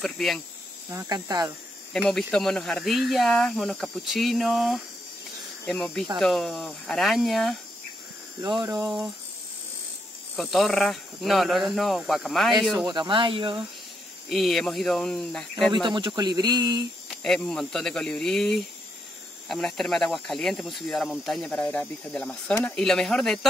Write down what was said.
Súper bien. Nos ha encantado. Hemos visto monos ardillas, monos capuchinos, hemos visto arañas, loros, cotorras, no, loros no, guacamayos. Eso, guacamayo. Y hemos ido a unas termas. Hemos visto muchos colibrí. Un montón de colibrí. A unas termas de aguas calientes, hemos subido a la montaña para ver las vistas del Amazonas. Y lo mejor de todo,